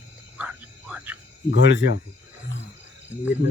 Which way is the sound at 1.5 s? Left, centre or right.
Left.